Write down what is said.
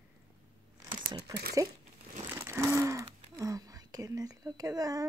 They're so pretty. Oh my goodness, look at them.